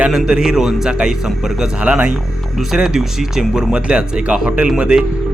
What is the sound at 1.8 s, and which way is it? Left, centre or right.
Speech, right.